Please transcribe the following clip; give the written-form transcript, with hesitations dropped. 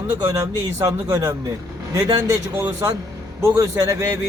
Önemli, insanlık önemli. Neden diyecek olursan bugün sene B.